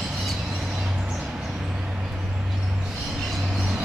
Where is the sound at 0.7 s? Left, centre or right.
Centre.